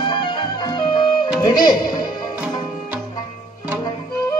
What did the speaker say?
Ready?